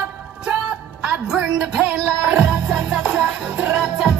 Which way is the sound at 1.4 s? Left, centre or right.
Centre.